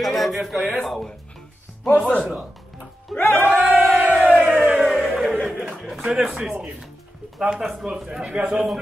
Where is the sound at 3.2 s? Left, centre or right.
Left.